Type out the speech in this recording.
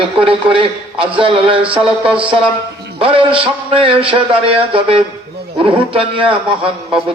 করে করে আজরাইল আলাইহিস সালাম ঘরের সামনে এসে দাঁড়িয়ে যাবে। রুহুটা নিয়ে মহান।